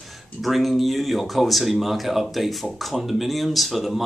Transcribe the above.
Bringing you your Culver City market update for condominiums for the